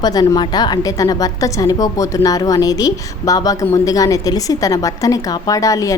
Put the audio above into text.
అనమాట. అంటే తన భర్త చనిపోబోతున్నారు అనేది బాబాకి ముందుగానే తెలిసి తన భర్తని కాపాడాలి.